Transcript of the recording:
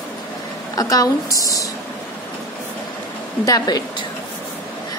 Account debit.